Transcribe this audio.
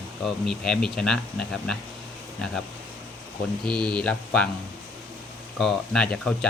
ก็มีแพ้มีชนะนะครับนะ ครับ คนที่รับฟัง ก็น่าจะเข้าใจ